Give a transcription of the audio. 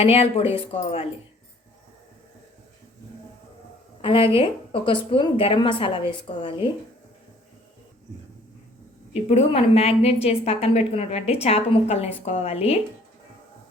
ధనియాల పొడి వేసుకోవాలి. అలాగే ఒక స్పూన్ గరం మసాలా వేసుకోవాలి. ఇప్పుడు మనం మ్యాగ్నేట్ చేసి పక్కన పెట్టుకున్నటువంటి చేప ముక్కలను వేసుకోవాలి.